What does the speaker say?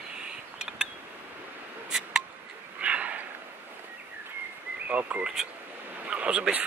O kurczę. No, może być.